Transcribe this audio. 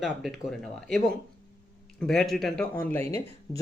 Update করে নেওয়া এবং ভ্যাট রিটার্নটা অনলাইনে।